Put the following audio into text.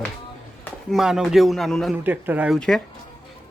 માનવ જેવું નાનું નાનું ટ્રેક્ટર આવ્યું છે.